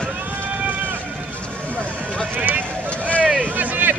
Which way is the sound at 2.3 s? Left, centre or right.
Right.